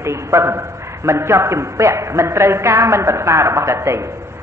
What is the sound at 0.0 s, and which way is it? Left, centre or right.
A man's voice, right.